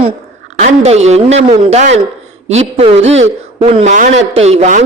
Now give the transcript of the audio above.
அந்த எண்ணமும் தான் இப்போது உன் மானத்தை.